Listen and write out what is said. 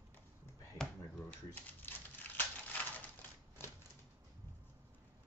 Bagging my groceries.